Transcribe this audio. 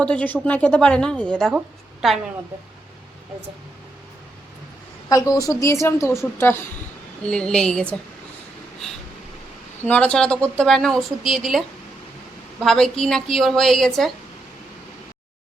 তো যে শুকনা খেতে পারে না, এই যে দেখো টাইমের মধ্যে, এই যে কালকে ওষুধ দিয়েছিলাম তো ওষুধটা লেগে গেছে। নড়াচড়া তো করতে পারে না, ওষুধ দিয়ে দিলে ভাবে কি না কি ওর হয়ে গেছে।